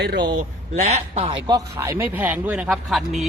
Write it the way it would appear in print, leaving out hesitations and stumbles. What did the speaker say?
โล และต่ายก็ขายไม่แพงด้วยนะครับ คันนี้